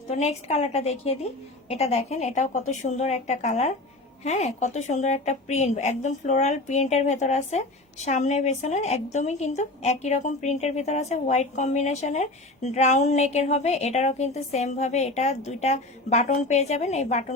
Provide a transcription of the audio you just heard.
তো নেক্সট কালারটা দেখিয়ে দিই। এটা দেখেন, এটাও কত সুন্দর একটা কালার। হ্যাঁ, কত সুন্দর একটা প্রিন্ট, একদম ফ্লোরাল প্রিন্টের ভেতর আছে। সামনে পেছনে একদমই কিন্তু একই রকম প্রিন্টের ভেতর আছে, হোয়াইট কম্বিনেশনের রাউন্ড নেকের হবে। এটারও কিন্তু সেম ভাবে এটা দুইটা বাটন পেয়ে যাবেন, এই বাটন।